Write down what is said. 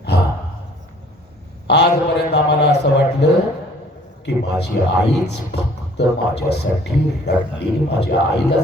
हा, आजपर्यंत आम्हाला असं वाटलं की माझी आईच फक्त माझ्यासाठी रडली, माझ्या आईला.